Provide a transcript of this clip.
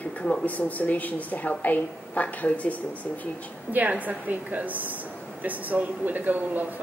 Could come up with some solutions to help aid that coexistence in future. Yeah, exactly, because this is all with the goal of